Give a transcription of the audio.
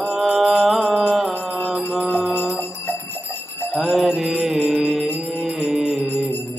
Rama Hare.